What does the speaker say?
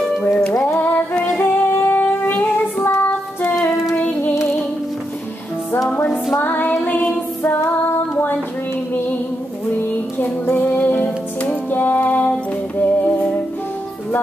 Wherever there is laughter ringing, someone smiling, someone dreaming, we can live together there.